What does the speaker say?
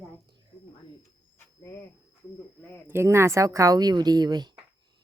เถียงนาสาวเขาวิวดีเว้ย